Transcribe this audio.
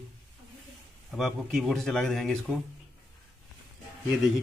अब आपको कीबोर्ड से चला के दिखाएंगे इसको। ये देखिए।